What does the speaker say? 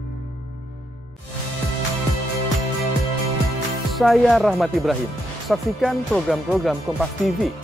Saya Rahmat Ibrahim. Saksikan program-program Kompas TV.